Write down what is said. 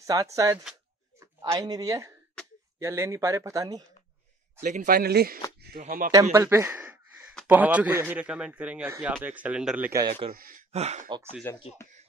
सांस शायद आ ही नहीं रही है या ले नहीं पा रहे, पता नहीं, लेकिन फाइनली तो हम टेम्पल पे पहुंच चुके हैं। यही रिकमेंड करेंगे कि आप एक सिलेंडर लेके आया करो ऑक्सीजन की।